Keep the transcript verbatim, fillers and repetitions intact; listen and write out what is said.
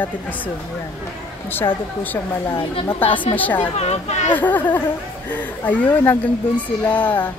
Natin i-zoom yan. Masyado po siyang malalim. Mataas masyado. Ayun, hanggang dun sila.